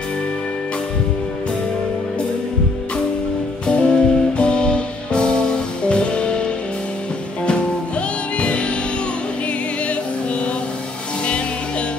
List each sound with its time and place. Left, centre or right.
3.6 s music: left
8.4 s music: left